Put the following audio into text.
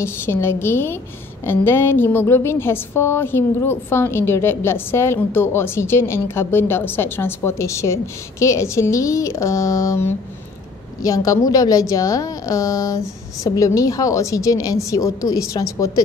Lagi. And then hemoglobin has four heme group found in the red blood cell untuk oxygen and carbon dioxide transportation. Okay, actually yang kamu dah belajar sebelum ni how oxygen and CO2 is transported.